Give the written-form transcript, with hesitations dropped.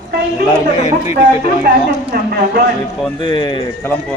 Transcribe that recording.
எல்லாருமே entry ticket வாங்கிட்டோம். இப்போ வந்து கிளம்புறோம்.